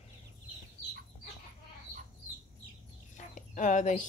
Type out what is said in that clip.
The